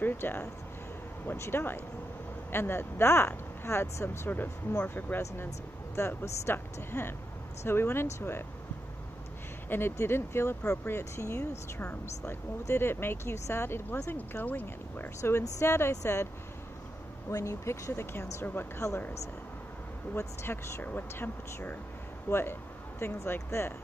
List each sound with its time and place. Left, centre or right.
0.0 s speech: left
4.3 s speech: left
5.9 s speech: left
9.7 s speech: left
12.6 s speech: left
15.1 s speech: left
17.3 s speech: left
20.2 s speech: left